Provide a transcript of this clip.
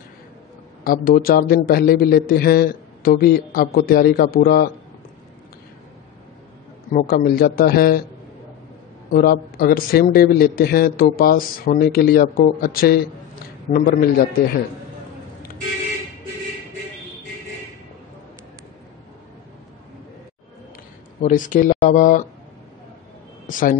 आप 2-4 दिन पहले भी लेते हैं तो भी आपको तैयारी का पूरा मौका मिल जाता है। और आप अगर सेम डे भी लेते हैं तो पास होने के लिए आपको अच्छे नंबर मिल जाते हैं। और इसके अलावा साइन।